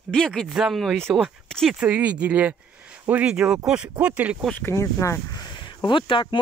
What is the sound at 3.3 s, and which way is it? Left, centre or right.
Speech, centre.